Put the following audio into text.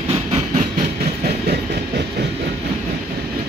(no speech)